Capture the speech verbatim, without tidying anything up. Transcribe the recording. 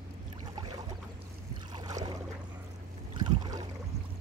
(no speech)